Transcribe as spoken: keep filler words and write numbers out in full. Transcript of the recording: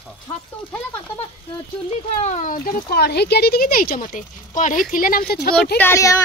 ଛତୁ ଉଠେଇଲେ କଣ ତମ ଚୁଲି କଣ ତମେ କଢେଇ କେଡି ଟିକେ ଦେଇଛ ମତେ? କଢେଇ ଥିଲେ ନା ସେ ଛତୁ ଉଠେଇ। ଗୋଟାଳିଆ।